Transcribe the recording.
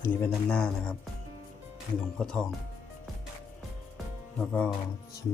อันนี้เป็นด้านหน้านะครับ หลวงพ่อทอง แล้วก็จะ